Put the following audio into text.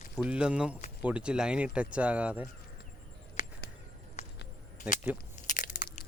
പുല്ലൊന്നും പൊടിച്ച് ലൈനിൽ ടച്ചാകാതെ നിൽക്കും.